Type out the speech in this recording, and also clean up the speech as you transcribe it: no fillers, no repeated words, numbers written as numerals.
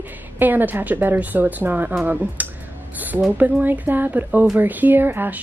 and attach it better so it's not sloping like that. But over here, as